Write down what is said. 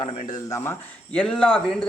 வேண்டுதல் தாமா. எல்லா வேண்டுதல்.